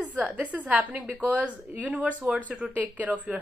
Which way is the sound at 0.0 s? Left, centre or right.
Right.